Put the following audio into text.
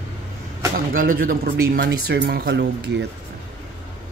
Tanggal na jud ang problema ni sir, mga kalugit.